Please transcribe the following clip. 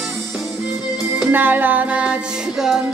날 안아주던.